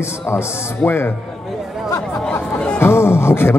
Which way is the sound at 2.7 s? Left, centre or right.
Left.